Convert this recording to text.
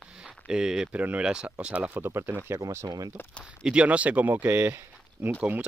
Pero no era esa, o sea, la foto pertenecía como a ese momento. Y tío, no sé, como que con mucha